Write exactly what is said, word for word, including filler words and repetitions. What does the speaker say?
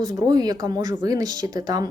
Зброю, яка може винищити там.